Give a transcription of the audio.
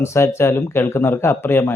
സംസാരിച്ചാലും കേൾക്കുന്നവർക്ക് അപ്രിയമായി.